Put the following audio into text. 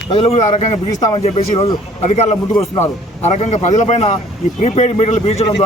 ప్రజలు ఆ రకంగా బిగిస్తామని చెప్పేసి ఈరోజు అధికారులు ముందుకు వస్తున్నారు. ఆ రకంగా ప్రజలపైన ఈ ప్రీపెయిడ్ మీటర్లు బిగించడం ద్వారా.